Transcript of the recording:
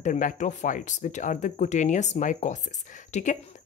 Dermatophytes, which are the cutaneous mycosis, ठीक है।